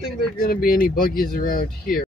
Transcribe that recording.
Think there are going to be any buggies around here.